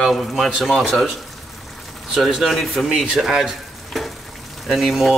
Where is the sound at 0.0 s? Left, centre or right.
Centre.